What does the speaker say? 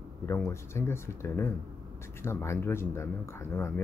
이런 것이 생겼을 때는 특히나 만져진다면 가능하면.